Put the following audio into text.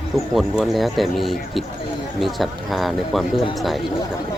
ทุกคนล้วนแล้วแต่มีจิตมีศรัทธาในความเลื่อมใสนะครับ